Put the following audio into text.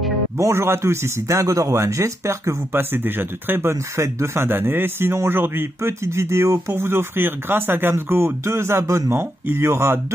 Bonjour à tous, ici Dingo Dorwan, j'espère que vous passez déjà de très bonnes fêtes de fin d'année. Sinon aujourd'hui, petite vidéo pour vous offrir grâce à GamsGo deux abonnements. Il y aura